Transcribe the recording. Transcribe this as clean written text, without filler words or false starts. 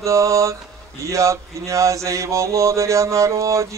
Як князя і володаря народів.